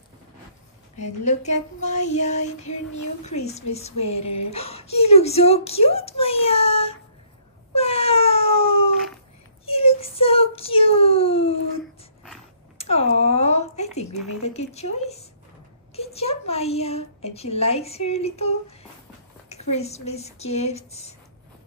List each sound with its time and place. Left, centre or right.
0.9 s a woman's voice: left
3.0 s speech: left
3.4 s a woman's voice: centre
7.7 s wail: centre
9.7 s child singing: centre
12.7 s a sound: centre
14.4 s a woman's voice: centre